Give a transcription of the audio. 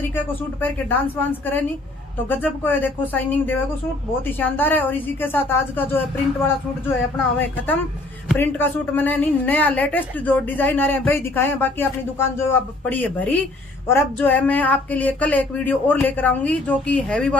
तरीके को सूट पहन के डांस वांस करे नी तो गजब को है। देखो शाइनिंग देवे को सूट बहुत ही शानदार है। और इसी के साथ आज का जो है प्रिंट वाला सूट जो है अपना हमें खत्म। प्रिंट का सूट मैंने नहीं नया लेटेस्ट जो डिजाइन आ रहे हैं वही दिखाए हैं। बाकी अपनी दुकान जो अब पड़ी है भरी। और अब जो है मैं आपके लिए कल एक वीडियो और लेकर आऊंगी जो कि हैवी।